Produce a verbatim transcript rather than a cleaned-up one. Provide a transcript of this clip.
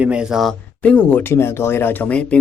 မဲ့အစားပင့်ကူကိုထိမှန်သွားခဲ့တာကြောင့်ပဲပင်။